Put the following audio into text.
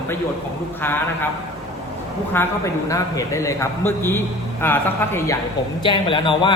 ประโยชน์ของลูกค้านะครับ ลูกค้าก็ไปดูหน้าเพจได้เลยครับ เมื่อกี้สักพักใหญ่ๆผมแจ้งไปแล้วเนาะว่า